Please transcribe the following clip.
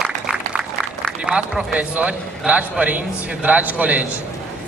Stimați profesori, dragi părinți, dragi colegi.